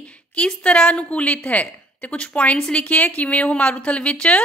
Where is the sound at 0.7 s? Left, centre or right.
Left.